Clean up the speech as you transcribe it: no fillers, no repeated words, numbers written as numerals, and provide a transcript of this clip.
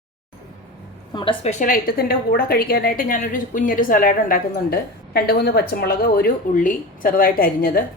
നമ്മുടെ സ്പെഷ്യൽ ഐറ്റത്തിന്റെ കൂടെ കഴിക്കാനായിട്ട് ഞാനൊരു കുഞ്ഞൊരു സലാഡ് ഉണ്ടാക്കുന്നുണ്ട്. 2-3 പച്ചമുളക്, ഒരു ഉള്ളി ചെറുതായിട്ട് അരിഞ്ഞത്.